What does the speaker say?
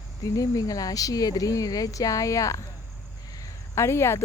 ဒီနေ့မင်္ဂလာရှိတဲ့သတင်းတွေလည်းကြားရ။ အရိယာ။